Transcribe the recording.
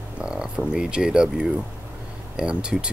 For me, JWM220.